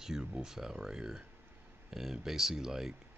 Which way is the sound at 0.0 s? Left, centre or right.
Centre.